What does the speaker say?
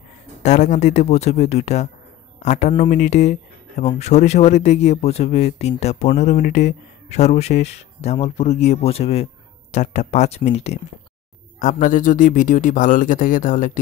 তারাকান্দিতে পৌঁছবে 2টা 58 মিনিটে এবং সরিষাবাড়িতে গিয়ে পৌঁছবে 3টা 15 মিনিটে। সর্বশেষ জামালপুরে গিয়ে পৌঁছবে 4টা 5 মিনিটে। আপনাদের যদি ভিডিওটি ভালো লেগে থাকে তাহলে একটি